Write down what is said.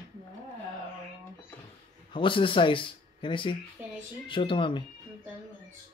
Wow. What's the size? Can I see? Can I see? Show to mommy. Tell me.